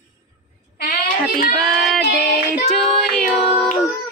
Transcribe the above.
Happy birthday to you.